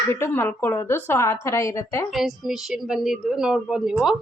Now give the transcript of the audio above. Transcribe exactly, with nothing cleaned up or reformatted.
ಬಿಟ್ಟು ಮಲ್ಕೊಳ್ಳೋದು. ಸೊ ಆ ಥರ ಇರುತ್ತೆ ಫ್ರೆಂಡ್ಸ್. ಮಿಷಿನ್ ಬಂದಿದ್ದು ನೋಡ್ಬೋದು ನೀವು.